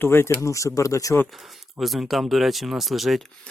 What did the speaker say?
Витягнувши бардачок, ось він там, до речі, у нас лежить.